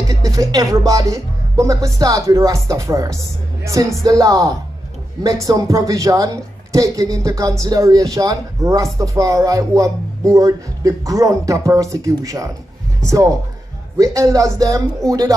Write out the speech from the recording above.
It be for everybody, but make we start with Rasta first. Since the law makes some provision taking into consideration Rastafari who have borne the grunt of persecution. So we elders them who did.